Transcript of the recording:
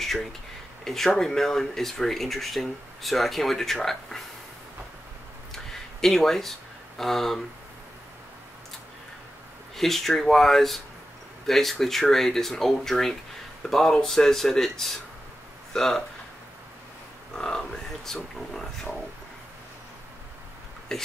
Drink. And strawberry melon is very interesting, so I can't wait to try it. Anyways, history-wise, basically TruAde is an old drink. The bottle says that it's the it had something on I thought. A